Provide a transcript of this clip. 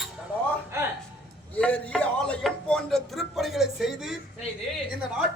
ஏரி ஆலயம் போன்ற திருப்பணிகளை செய்து இந்த.